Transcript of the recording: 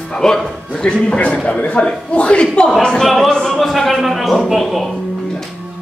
Por favor, no es que es un impresentable, déjale. ¡Un gilipollas! Por favor, vamos a calmarnos un poco.